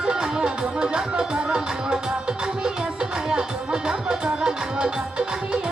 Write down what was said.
আজম জপ তরানেওয়ালা, তুমি এসমে আজম জপ তরানেওয়ালা, তুমি।